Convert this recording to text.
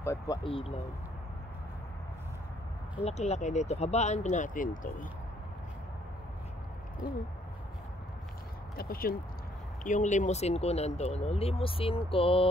Pailaw. Ang laki-laki nito. Habaan natin to. Tapos yung limousine ko nandoon. No? Limousine ko.